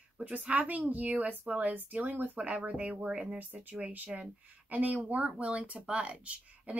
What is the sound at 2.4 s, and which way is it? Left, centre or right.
Speech, right.